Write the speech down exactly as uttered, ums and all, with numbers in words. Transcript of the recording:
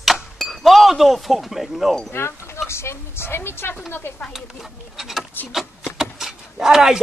Mondom, fogd meg, no! Nem tudnak semmit, semmit sem tudnak egy fehér nép nélkül. Gyere ide!